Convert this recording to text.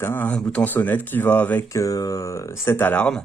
hein, un bouton sonnette qui va avec cette alarme.